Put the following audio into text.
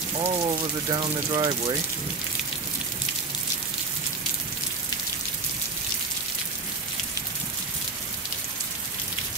All over down the driveway.